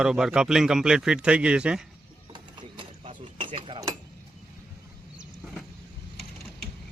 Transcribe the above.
બરોબર, coupling complete fit થઈ ગઈ છે. પાછું ચેક કરાવું.